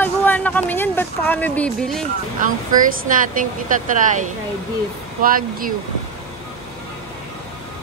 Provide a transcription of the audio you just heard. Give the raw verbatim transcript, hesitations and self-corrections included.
Nagawa na kami niyan, ba't pa kami bibili? Ang first nating itatry, Try beef. Wagyu.